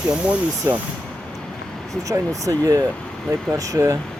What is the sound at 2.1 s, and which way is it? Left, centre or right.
Speech, right.